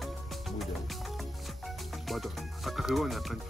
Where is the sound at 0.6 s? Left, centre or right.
Centre.